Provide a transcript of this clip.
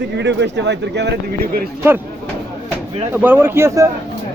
Video করিস ভাই, তোর ক্যামেরাতে ভিডিও করিস। স্যার, বড় বড় কি আছে?